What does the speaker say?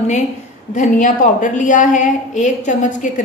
हमने धनिया पाउडर लिया है 1 चम्मच के।